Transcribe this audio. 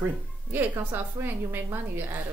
Free. Yeah, it comes out free and you make money out of.